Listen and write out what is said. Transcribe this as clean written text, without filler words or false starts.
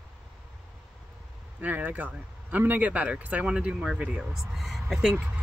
All right, I got it. I'm gonna get better because I want to do more videos. I think.